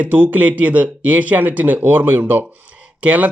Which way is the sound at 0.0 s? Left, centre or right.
Right.